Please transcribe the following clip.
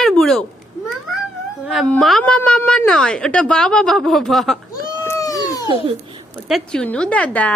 বুড়ো। মামা মামা নয়, ওটা বাবা বাবা বা, ওটা চুনু দাদা।